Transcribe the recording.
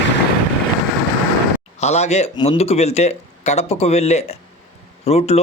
అలాగే ముందుకు వెళ్తే కడపకు వెళ్ళే రూట్లో.